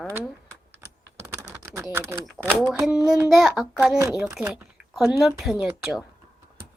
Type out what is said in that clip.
내리고 했는데 아까는 이렇게 건너편이었죠.